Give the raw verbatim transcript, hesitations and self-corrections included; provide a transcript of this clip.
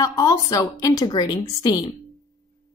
Also integrating steam.